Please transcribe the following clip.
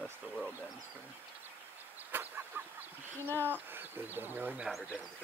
Unless the world ends first. You know, It doesn't really matter, does it?